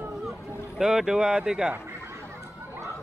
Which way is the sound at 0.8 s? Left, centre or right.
Centre.